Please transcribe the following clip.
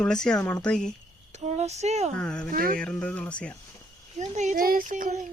തുളസിയാ, മണത്തോക്കി. തുളസിയോ? ആ, മറ്റേ വേറെന്തോ തുളസിയാ. ഇതെന്താ ഈ തുളസി?